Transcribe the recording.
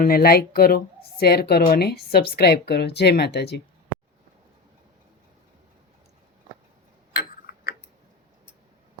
Like કરો, share કરો અને સબસ્ક્રાઈબ કરો. જય માતાજી.